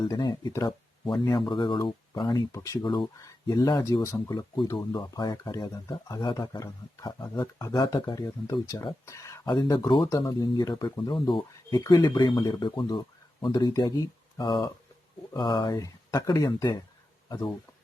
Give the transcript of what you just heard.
ಅಲ್ಲದೆ ಇತರ ವನ್ಯ ಮೃಗಗಳು, ಪ್ರಾಣಿ ಪಕ್ಷಿಗಳು, ಎಲ್ಲ ಜೀವ ಸಂಕುಲಕ್ಕೂ ಇದು ಒಂದು ಅಪಾಯಕಾರಿಯಾದಂಥ ಆಘಾತಕಾರಿಯಾದಂಥ ವಿಚಾರ. ಅದರಿಂದ ಗ್ರೋತ್ ಅನ್ನೋದು ಹೆಂಗಿರಬೇಕು ಅಂದರೆ ಒಂದು ಎಕ್ವಿಲಿಬ್ರಿಯಮಲ್ಲಿ ಇರಬೇಕು. ಒಂದು ರೀತಿಯಾಗಿ ತಕ್ಕಡಿಯಂತೆ ಅದು.